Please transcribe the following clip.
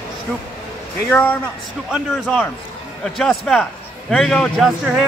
Scoop. Get your arm out. Scoop under his arms. Adjust back. There you go. Adjust your hips.